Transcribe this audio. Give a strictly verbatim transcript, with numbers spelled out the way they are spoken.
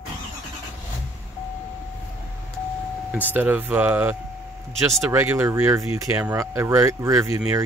Instead of uh, just a regular rear view camera, a re rear view mirror,